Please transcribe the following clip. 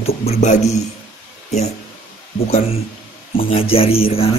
Untuk berbagi, ya, bukan mengajari. Karena